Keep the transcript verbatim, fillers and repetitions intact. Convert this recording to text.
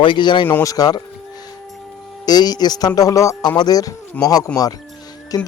সবাইকে জানাই নমস্কার। এই স্থানটা হলো আমাদের মহাকুমার। কিন্তু।